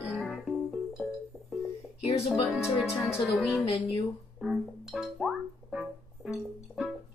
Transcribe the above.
Here's a button to return to the Wii menu.